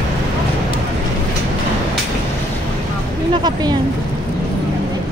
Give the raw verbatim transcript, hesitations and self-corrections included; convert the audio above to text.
Yung nakape yan.